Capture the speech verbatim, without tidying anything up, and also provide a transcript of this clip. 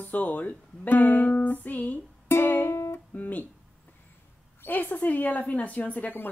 Sol, B, Si, E, Mi. Esa sería la afinación, sería como